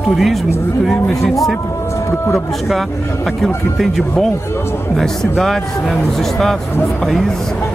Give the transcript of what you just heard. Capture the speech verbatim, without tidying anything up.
Turismo, o turismo a gente sempre procura buscar aquilo que tem de bom nas cidades, né, nos estados, nos países.